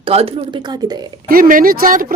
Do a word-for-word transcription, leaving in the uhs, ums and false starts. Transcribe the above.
ಕಾದು ನೋಡಬೇಕಾಗಿದೆ. ಈ ಮೆನ್ಯೂ ಚಾರ್ಟ್.